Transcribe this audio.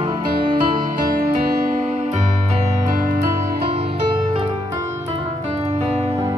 (no speech)